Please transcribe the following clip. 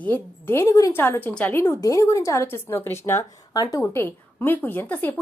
దేని గురించి ఆలోచించాలి, నువ్వు దేని గురించి ఆలోచిస్తున్నావు కృష్ణ అంటూ ఉంటే, మీకు ఎంతసేపు